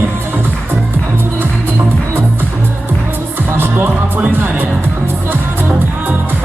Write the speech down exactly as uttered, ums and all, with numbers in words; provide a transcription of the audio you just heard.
Пашко Аполінарія.